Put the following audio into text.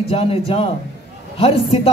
जाने जा हर सितारा।